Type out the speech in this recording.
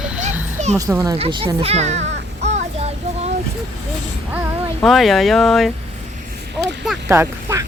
Можливо, навіть більше, я не знаю. Ой-ой-ой. Ай-яй-яй. Так.